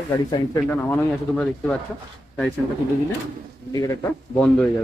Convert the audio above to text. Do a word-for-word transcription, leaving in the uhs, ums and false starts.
গাড়ির সাইড স্ট্যান্ডটা নামানোই আছে, তোমরা দেখতে পাচ্ছ। সাইড স্ট্যান্ডটা তুলে দিলে ইন্ডিকেটারটা বন্ধ হয়ে যাবে।